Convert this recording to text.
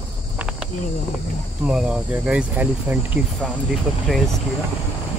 मज़ा आ गया guys, elephant की फैमिली को ट्रेस किया।